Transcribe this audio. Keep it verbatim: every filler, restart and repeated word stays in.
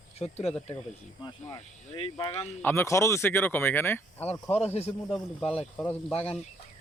সত্তর হাজার টাকা পাইছি। এই বাগান আপনার খরচ হচ্ছে কিরকম এখানে? আমার খরচ হয়েছে মোটামুটি ভালো খরচ বাগান।